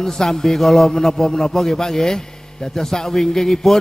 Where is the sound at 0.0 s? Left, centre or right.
Centre.